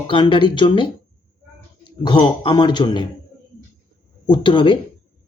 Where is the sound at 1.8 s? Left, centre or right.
Centre.